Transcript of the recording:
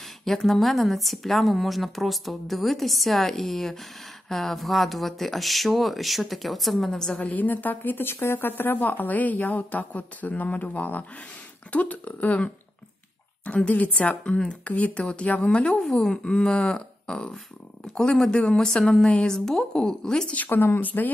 Як на мене, на ці плями можна просто дивитися і вгадувати, а що таке. Оце в мене взагалі не та квіточка, яка треба, але я отак от намалювала. Тут, дивіться, квіти от я вимальовую. Коли ми дивимося на неї збоку, листячко нам здається,